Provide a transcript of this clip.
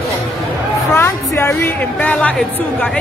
Frank Thierry Mbella Etouga.